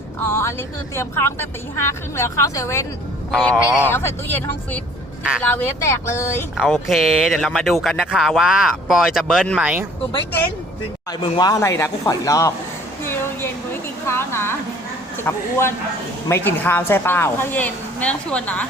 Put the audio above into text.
อ๋อ อันนี้คือเตรียมข้าวตั้งแต่ตี 5:30แล้วข้าวเซเว่นเวฟให้แล้วใส่ตู้เย็นห้องฟิต อ่ะ ลาเวฟแตกเลย โอเค เดี๋ยวเรามาดูกันนะคะว่าปอยจะเบิ้ลไหม กูไม่กิน ปอยมึงว่าอะไรนะกูขออีกรอบ คิวเย็นกูไม่กินข้าวนะจะกูอ้วน ไม่กินข้าวใช่เปล่า ข้าวเย็นไม่ต้องชวนนะ